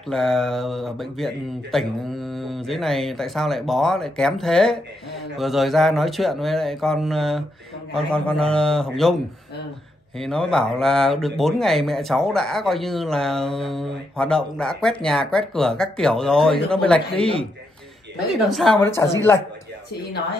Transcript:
Là ở bệnh viện tỉnh dưới này tại sao lại bó lại kém thế? Vừa rồi ra nói chuyện với lại con Hồng Nhung thì nó bảo là được 4 ngày mẹ cháu đã coi như là hoạt động, đã quét nhà quét cửa các kiểu rồi, nó mới lệch đi. Thế thì làm sao mà nó chả di lệch. Chị nói.